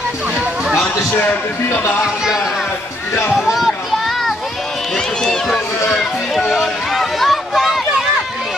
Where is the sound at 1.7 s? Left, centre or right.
Left.